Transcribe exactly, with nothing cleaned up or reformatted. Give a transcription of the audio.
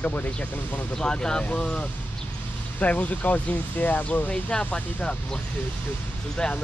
Bă, de aici că nu-ți bănuți de Ba da, bă. Tu ai văzut că au zis aia, bă? Păi da, poate da, acum, eu știu. Sunt aia.